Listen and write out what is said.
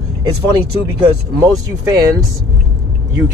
It's funny too because most you fans, you